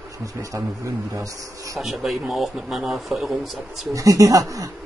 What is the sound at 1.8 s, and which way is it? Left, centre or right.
Speech, centre.